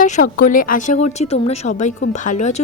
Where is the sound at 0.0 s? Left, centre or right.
Left.